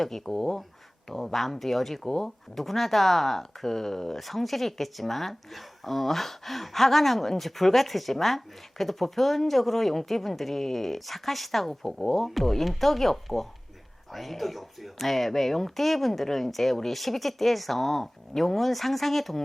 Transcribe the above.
이고 또 마음도 여리고 누구나 다 그 성질이 있겠지만 화가 나면 이제 불같으지만 그래도 보편적으로 용띠분들이 착하시다고 보고 또 인덕이 없고. 아, 인덕이 없어요. 네, 왜 용띠분들은 이제 우리 12지띠에서 용은 상상의